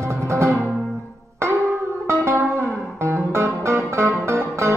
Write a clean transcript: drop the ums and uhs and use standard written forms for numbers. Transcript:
(no speech)